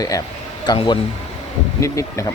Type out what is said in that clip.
แอบกังวล นิดๆนะครับ